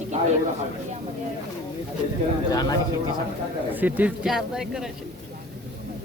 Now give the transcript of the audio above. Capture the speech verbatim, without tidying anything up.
जाणारी शेती सांगा. शेती.